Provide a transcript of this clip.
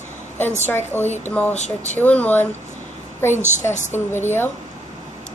N-Strike Elite Demolisher 2-in-1 range testing video.